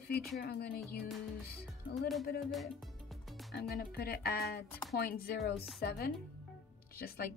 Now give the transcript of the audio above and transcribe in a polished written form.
Feature, I'm gonna use a little bit of it. I'm gonna put it at 0.07, just like